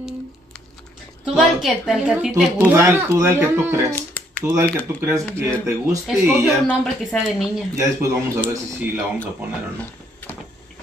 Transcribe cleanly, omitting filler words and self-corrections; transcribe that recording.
Tú da el que a ti te gusta. Tú da el que tú crees. Tú da el que tú crees que te guste y ya. Escoge un nombre que sea de niña. Ya después vamos a ver si la vamos a poner o no.